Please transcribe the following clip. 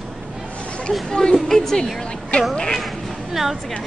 It's a girl. No, it's a guy.